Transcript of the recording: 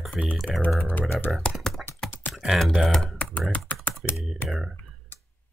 Recv error or whatever. And recv error.